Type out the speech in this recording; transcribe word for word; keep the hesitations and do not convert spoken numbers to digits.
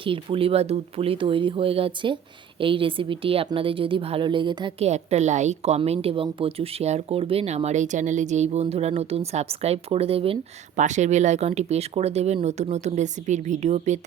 ক্ষীরপুলি বা দুধ পুলি তৈরি হয়ে গেছে। এই রেসিপিটি আপনাদের যদি ভালো লেগে থাকে একটা লাইক, কমেন্ট এবং প্রচুর শেয়ার করবেন। আমার এই চ্যানেলে যেই বন্ধুরা নতুন সাবস্ক্রাইব করে দেবেন, পাশের বেল আইকনটি প্রেস করে দেবেন নতুন নতুন রেসিপির ভিডিও পেতে।